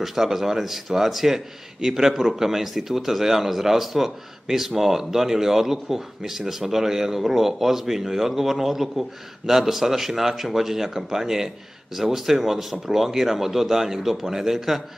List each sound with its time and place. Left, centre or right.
0.0 s speech: centre